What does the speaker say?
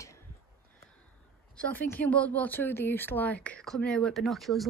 So I think in World War II they used to like come here with binoculars.